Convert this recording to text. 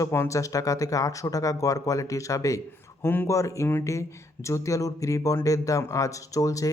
50 টাকা থেকে 800 টাকা গড় কোয়ালিটি হিসাবে। হোমগড় ইউনিটে জ্যোতি আলুর ফ্রি বন্ডের দাম আজ চলছে।